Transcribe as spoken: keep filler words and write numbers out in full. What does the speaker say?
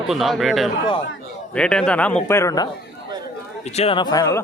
అనుకుందాం. రేట్ ఎంత? రేట్ ఎంతనా? ముప్పై రెండా? ఇచ్చేదన్నా ఫైనల్?